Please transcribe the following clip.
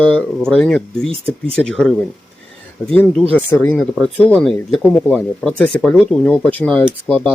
В районі 200 тисяч гривень. Він дуже сирий, недопрацьований. В якому плані? В процесі польоту у нього починають складати.